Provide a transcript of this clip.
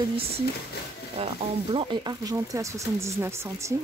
Celui-ci en blanc et argenté à 79 centimes.